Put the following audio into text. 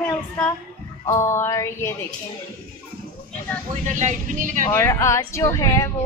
है उसका। और ये देखें, और आज जो है वो।